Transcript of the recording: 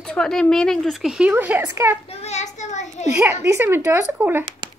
Jeg tror, det er meningen, du skal hive her, skat. Nu vil jeg stå her. Her, ligesom en dåsecola.